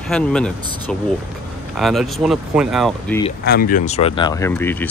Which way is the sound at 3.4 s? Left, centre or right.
Left.